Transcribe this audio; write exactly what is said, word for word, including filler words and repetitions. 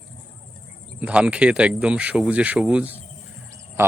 ধান ক্ষেত একদম সবুজে সবুজ।